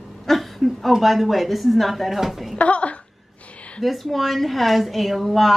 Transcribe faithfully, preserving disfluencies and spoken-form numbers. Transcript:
Oh, by the way, this is not that healthy. Oh. This one has a lot.